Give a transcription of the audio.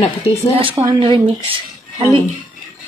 Na putisa. Gas ko ang remix. Ali.